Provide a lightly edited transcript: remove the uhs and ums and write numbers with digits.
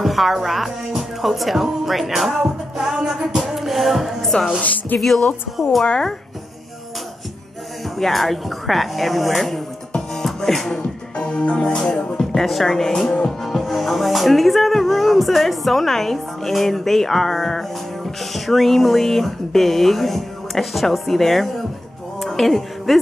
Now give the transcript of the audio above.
Hard Rock Hotel right now. So I'll just give you a little tour. We got our crap everywhere. That's Sharnae. And these are the rooms. So they're so nice and they are extremely big. That's Chelsea there. And this